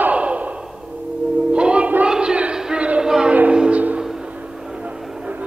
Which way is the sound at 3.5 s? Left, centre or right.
Right.